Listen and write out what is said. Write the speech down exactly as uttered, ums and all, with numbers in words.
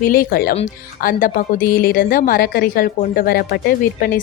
விலைகளும் அந்த பகுதியில் இருந்து மரக்கறிகள் கொண்டு வரப்பட்டு விற்பனை.